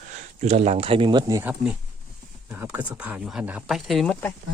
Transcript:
อยู่ด้านหลังไทยมีมดนี่ครับนี่ นะครับเครื่องซักผ้าอยู่หันนะครับไปไทยมีมดไป